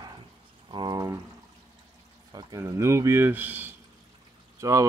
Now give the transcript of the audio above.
Fucking Anubias, Java